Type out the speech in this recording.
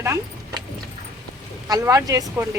అలవాటు చేసుకోండి.